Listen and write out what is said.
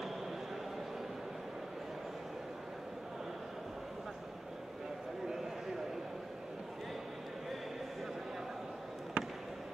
(no speech)